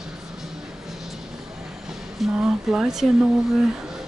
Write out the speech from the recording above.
Но платья новые.